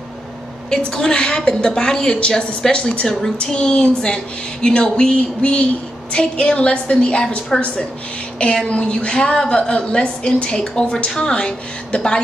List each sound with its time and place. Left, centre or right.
0.7 s a woman's voice: centre
3.1 s a woman's voice: centre